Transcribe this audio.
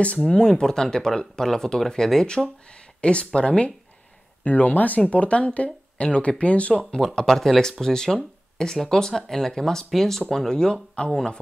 Es muy importante para la fotografía. De hecho, es para mí lo más importante en lo que pienso, bueno, aparte de la exposición, es la cosa en la que más pienso cuando yo hago una foto.